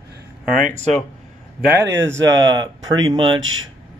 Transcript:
All right, so that is pretty much